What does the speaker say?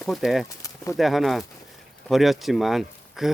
포대 하나 버렸지만.